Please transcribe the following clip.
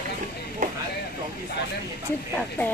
ชุดปากแป